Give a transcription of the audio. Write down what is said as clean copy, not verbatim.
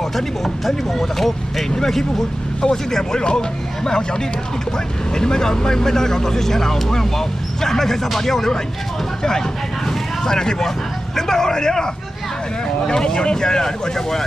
趁你无50块，哎，你莫去不困，啊，我这店无咧落，莫好笑你，你快，哎，你莫搞莫当搞大细声啦，讲无，这莫开300了落来，这三人去无，200块来了啦，要食啦，你无食无啦。